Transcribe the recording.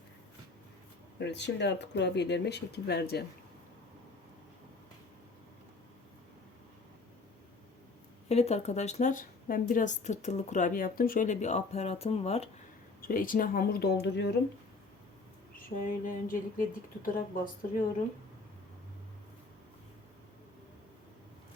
Evet, şimdi artık kurabiyelerime şekil vereceğim. Evet arkadaşlar, ben biraz tırtıllı kurabiye yaptım. Şöyle bir aparatım var. Şöyle içine hamur dolduruyorum. Şöyle öncelikle dik tutarak bastırıyorum.